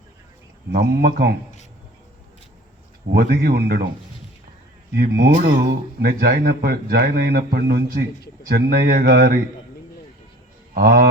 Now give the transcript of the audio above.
నమ్మకం, ఒదిగి ఉండడం, ఈ మూడు నేను జాయిన్ అయినప్పటి నుంచి చెన్నయ్య గారి ఆ.